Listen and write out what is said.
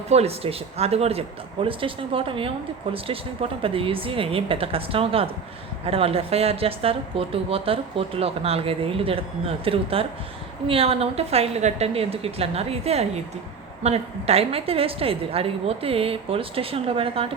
Police station అది కూడా చెప్తా. పోలీస్ స్టేషన్కి పోవటం ఏముంది, పోలీస్ స్టేషన్కి పోవటం పెద్ద ఈజీగా ఏం పెద్ద కష్టం కాదు. ఆడ వాళ్ళు ఎఫ్ఐఆర్ చేస్తారు, కోర్టుకు పోతారు, కోర్టులో ఒక 4-5 ఏళ్ళు తిరుగుతారు. ఇంకేమన్నా ఉంటే ఫైన్లు కట్టండి, ఎందుకు ఇట్లా అన్నారు, ఇదే అయ్యిద్ది. మన టైం అయితే వేస్ట్ అయ్యిద్ది. ఆడికి పోతే పోలీస్ స్టేషన్లో పెడతా అంటే.